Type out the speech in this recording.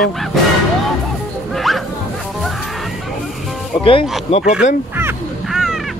Okay, no problem.